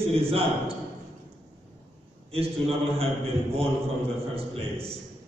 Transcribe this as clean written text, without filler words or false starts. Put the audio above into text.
Result is to never have been born from the first place.